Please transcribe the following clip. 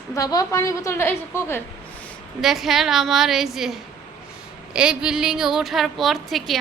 বাবা পানির বোতলটা এই যে কোকের। দেখেন আমার এই যে এই বিল্ডিংয়ে ওঠার পর থেকে।